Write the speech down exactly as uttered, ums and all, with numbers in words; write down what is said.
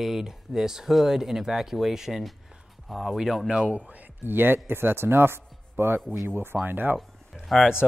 This hood and evacuation. Uh, we don't know yet if that's enough, but we will find out. All right, so.